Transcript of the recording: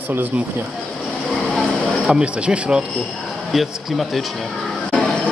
Sole zdmuchnie. A my jesteśmy w środku. Jest klimatycznie.